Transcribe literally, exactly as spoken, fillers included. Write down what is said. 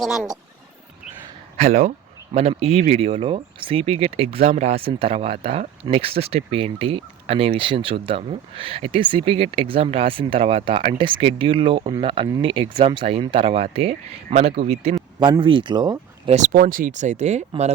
వినండి. హలో, మనం ఈ వీడియోలో సిపిగెట్ ఎగ్జామ్ రాసిన తర్వాత నెక్స్ట్ స్టెప్ ఏంటి అనే విషయం చూద్దాము. అయితే సిపిగెట్ ఎగ్జామ్ రాసిన తర్వాత, అంటే స్కెడ్యూల్లో ఉన్న అన్ని ఎగ్జామ్స్ అయిన తర్వాతే మనకు with in one వీక్లో రెస్పాన్స్ షీట్స్ అయితే మనకు.